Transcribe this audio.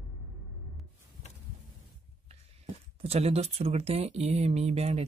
तो चलिए दोस्त शुरू करते हैं। ये है मी बैंड।